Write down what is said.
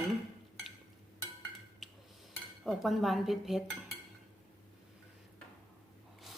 ออกหวานๆ เผ็ดๆ